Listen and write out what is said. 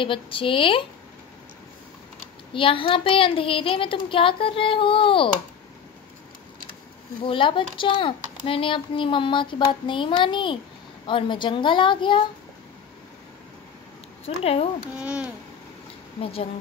बच्चे, यहाँ पे अंधेरे में तुम क्या कर रहे हो? बोला बच्चा, मैंने अपनी मम्मा की बात नहीं मानी और मैं जंगल आ गया। सुन रहे हो? मैं जंगल।